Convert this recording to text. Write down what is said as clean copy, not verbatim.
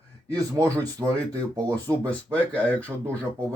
І зможуть створити полосу безпеки. А якщо дуже